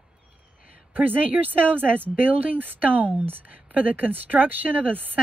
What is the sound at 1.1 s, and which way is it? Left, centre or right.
Speech, right.